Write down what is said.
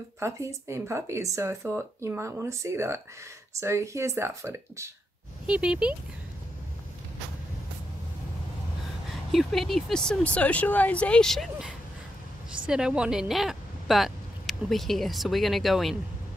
Puppies being puppies, so I thought you might want to see that. So here's that footage. Hey baby. You ready for some socialization? She said I want a nap, but we're here, so we're gonna go in.